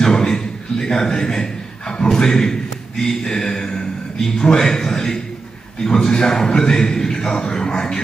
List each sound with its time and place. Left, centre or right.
0.0 s chuckle: centre
3.0 s speech: centre